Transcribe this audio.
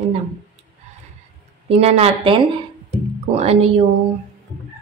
Tingnan natin kung ano yung